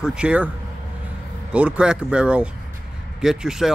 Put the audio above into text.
Chair. Go to Cracker Barrel. Get yourself.